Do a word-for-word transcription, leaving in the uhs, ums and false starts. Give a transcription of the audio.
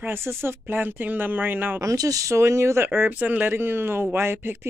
Process of planting them right now. I'm just showing you the herbs and letting you know why I picked.